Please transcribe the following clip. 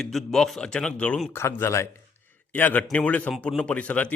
विद्युत बॉक्स अचानक जळून खाक झालाय. या घटनेमुळे संपूर्ण परिसरातील.